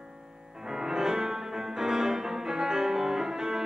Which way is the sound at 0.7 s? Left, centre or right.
Centre.